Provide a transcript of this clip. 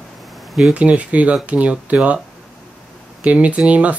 隆起の低い楽器によっては、厳密に言いま